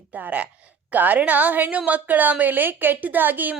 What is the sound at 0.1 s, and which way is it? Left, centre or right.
A woman's voice, right.